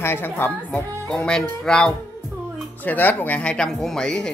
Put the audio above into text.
Hai sản phẩm, một con men rau CTS 1200 của Mỹ thì.